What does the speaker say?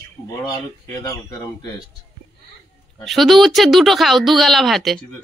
বড় আলু খেয়ে দেখো কেরম টেস্ট। শুধু উচ্ছে দুটো খাও দু গালা ভাতে।